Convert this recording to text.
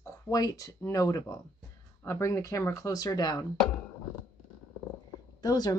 quite notable. I'll bring the camera closer down. Those are